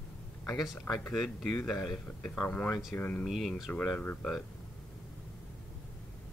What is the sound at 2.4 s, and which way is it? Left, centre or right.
Speech, left.